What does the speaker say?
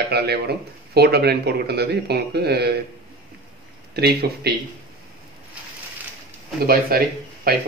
கலர்லேயே வரும். 499 போட்டுக்கிட்டு இருந்தது இப்போ உங்களுக்கு 350. Dubai sorry 5.